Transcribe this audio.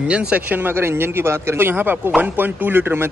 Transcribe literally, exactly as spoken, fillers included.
Engine section में अगर engine की बात करें तो यहाँ पे आपको one point two litre में।